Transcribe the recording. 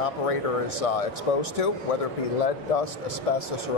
Operator is exposed to, whether it be lead, dust, asbestos, or